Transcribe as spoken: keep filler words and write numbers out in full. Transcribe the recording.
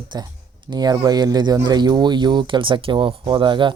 Near by ಎಲ್ಲಿದೆ ಅಂದರೆ ಇವು ಇವು ಕೆಲಸಕ್ಕೆ ಹೋದಾಗ.